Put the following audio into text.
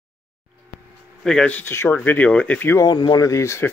Hey guys, just a short video. If you own one of these